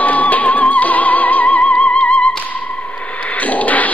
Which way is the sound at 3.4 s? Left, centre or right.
Left.